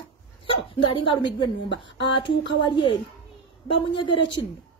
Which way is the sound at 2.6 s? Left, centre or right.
Centre.